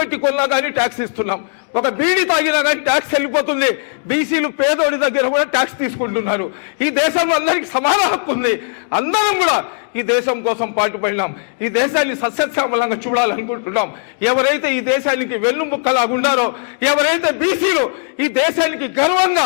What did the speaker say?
పెట్టి కొన్నా కానీ ట్యాక్స్ ఇస్తున్నాం. ఒక బీడి తాగినా కానీ ట్యాక్స్ వెళ్ళిపోతుంది. బీసీలు పేదోడి దగ్గర కూడా ట్యాక్స్ తీసుకుంటున్నారు. ఈ దేశంలో అందరికీ సమాన హక్కు ఉంది. అందరం కూడా ఈ దేశం కోసం పాటుపడినాం. ఈ దేశాన్ని సస్యశ్యామలంగా చూడాలనుకుంటున్నాం. ఎవరైతే ఈ దేశానికి వెన్నుముక్కలాగుండారో, ఎవరైతే బీసీలు ఈ దేశానికి గర్వంగా.